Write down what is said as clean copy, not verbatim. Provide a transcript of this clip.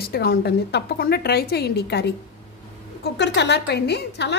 టేస్ట్గా ఉంటుంది. తప్పకుండా ట్రై చేయండి ఈ కర్రీ. కుక్కర్ చల్లారిపోయింది.